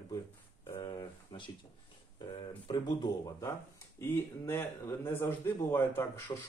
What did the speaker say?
Якби, значить, прибудова. Да? І не завжди буває так, що